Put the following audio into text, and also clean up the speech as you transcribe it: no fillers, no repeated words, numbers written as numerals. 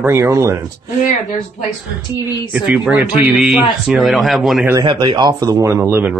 Bring your own linens. There's a place for TV. So if you bring a TV, you know, they don't have one in here. They offer the one in the living room.